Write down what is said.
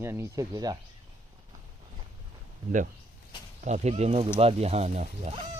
यहाँ नीचे गिरा। लो, काफ़ी दिनों के बाद यहाँ आना हुआ।